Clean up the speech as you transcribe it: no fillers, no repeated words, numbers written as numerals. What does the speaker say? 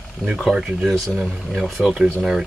New cartridges and then, you know, filters and everything.